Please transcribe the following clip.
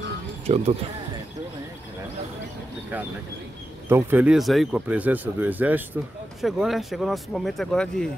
Tão feliz aí com a presença do Exército? Chegou, né? Chegou o nosso momento agora de